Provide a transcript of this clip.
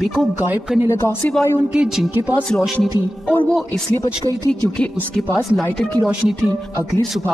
को गायब करने लगा, सिवाय उनके जिनके पास रोशनी थी, और वो इसलिए बच गई थी क्योंकि उसके पास लाइटर की रोशनी थी। अगली सुबह।